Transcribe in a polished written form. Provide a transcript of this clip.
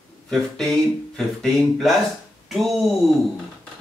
15, 15 plus 2.